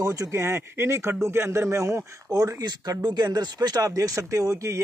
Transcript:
हो चुके हैं। इन्हीं खड्डों के अंदर मैं हूं और इस खड्डों के अंदर स्पष्ट आप देख सकते हो कि ये।